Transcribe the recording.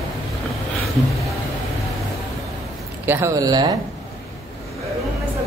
क्या बोल रहा है?